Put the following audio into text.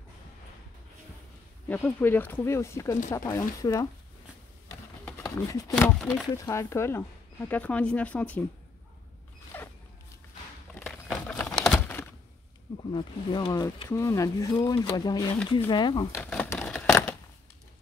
Et après, vous pouvez les retrouver aussi comme ça, par exemple ceux-là. Donc justement, les feutres à alcool à 99 centimes. Donc on a plusieurs tons, on a du jaune, je vois derrière du vert.